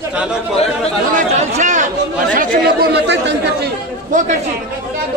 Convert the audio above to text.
चालो। चालशा, प्रशासन को मत तंग करसी, वो करसी।